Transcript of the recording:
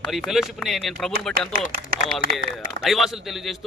మరి ఈ ఫెలోషిప్ని నేను ప్రభుని బట్టి ఎంతో వారికి దైవాసులు తెలియజేస్తూ.